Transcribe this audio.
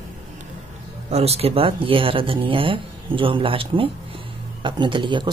और उसके बाद ये हरा धनिया है जो हम लास्ट में अपने दलिया को।